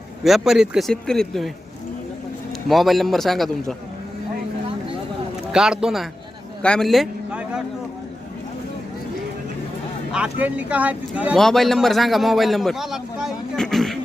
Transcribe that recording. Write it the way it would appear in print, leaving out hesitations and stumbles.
व्यापारी आहेत का शेतकरी आहेत तुम्ही? मोबाईल नंबर सांगा तुमचा. काढतो ना. काय म्हणले? मोबाईल नंबर सांगा, मोबाईल नंबर.